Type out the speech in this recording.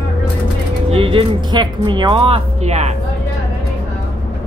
You didn't kick me off yet. Not yet, anyhow.